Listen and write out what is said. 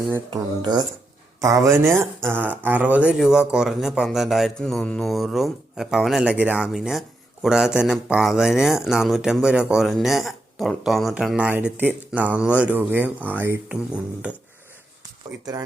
കുറഞ്ഞിട്ടുണ്ട്. പവന് 60 രൂപ കുറഞ്ഞ് 12,300-ഉം, പവനല്ല ഗ്രാമിന്. കൂടാതെ തന്നെ പവന് 450 രൂപ കുറഞ്ഞ് 98,400 രൂപയും ആയിട്ടും ഉണ്ട്. ഇത്ര.